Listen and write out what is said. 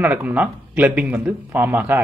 நடக்கும்னா கிளப்பிங் வந்து ஃபார்ம் ஆக.